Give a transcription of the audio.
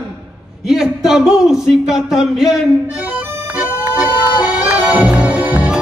Y esta música también.